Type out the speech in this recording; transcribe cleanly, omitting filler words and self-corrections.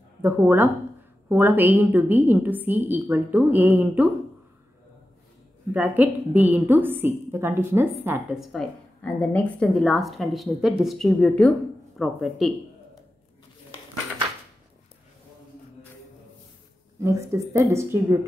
The whole of A into B into C equal to A into bracket B into C. The condition is satisfied. And the next and the last condition is the distributive property. Next is the distributive.